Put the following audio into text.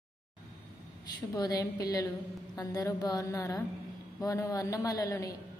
శుభోదయం పిల్లలు, అందరూ బాగున్నారా? మనం వర్ణమాలలోని